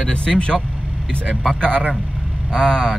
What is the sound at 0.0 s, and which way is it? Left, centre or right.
Speech, left.